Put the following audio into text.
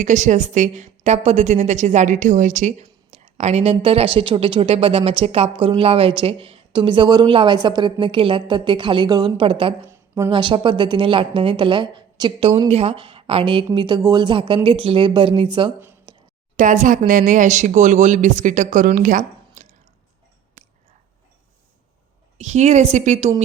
कशी असते त्या पद्धतीने त्याची जाडी ठेवायची आणि नंतर असे छोटे छोटे बदामाचे काप करून लावायचे. तुम्ही जर वरून लावायचा प्रयत्न केलात तर ते खाली गळून पडतात, म्हणून अशा पद्धतीने लाटण्याने त्याला चिकटवून घ्या. आणि एक मी तर गोल झाकण घेतलेले आहे बरणीचं, त्या झाकण्याने अशी गोल गोल बिस्किटं करून घ्या. ही रेसिपी तुम्ही